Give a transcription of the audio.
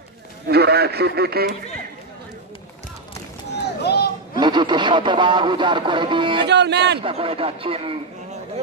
জোড়া সিদ্দিকী নিজেকে শতভাগ উজাড় করে দিয়ে চেষ্টা করে যাচ্ছেন।